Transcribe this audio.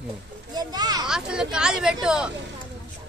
Hostel కాలు పెట్టు.